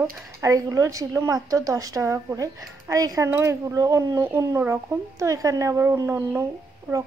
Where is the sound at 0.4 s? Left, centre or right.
Right.